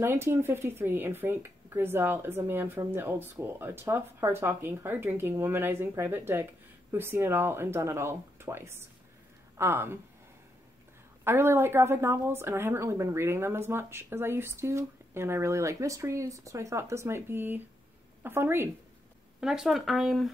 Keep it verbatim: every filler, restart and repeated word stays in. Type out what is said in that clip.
nineteen fifty-three, and Frank Grizel is a man from the old school, a tough, hard-talking, hard-drinking, womanizing private dick who's seen it all and done it all twice. Um, I really like graphic novels, and I haven't really been reading them as much as I used to, and I really like mysteries, so I thought this might be a fun read. The next one I'm